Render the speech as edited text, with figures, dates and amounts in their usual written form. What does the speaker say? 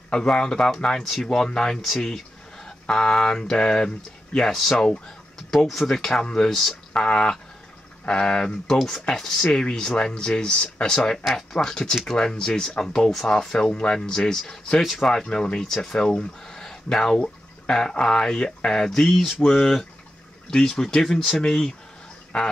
Around about 91, 90, and yeah, so both of the cameras are both F series lenses, sorry, F bracketed lenses, and both are film lenses, 35mm film. Now, these were given to me.